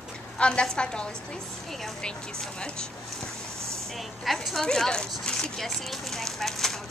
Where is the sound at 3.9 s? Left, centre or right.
Centre.